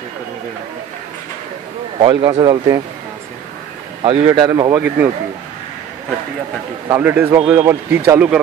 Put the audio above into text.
Oil कहाँ से डालते हैं? आगे के टायर में हवा कितनी होती है? 30 या 30। सामने डिस्क बॉक्स में जब अपन की चालू कर।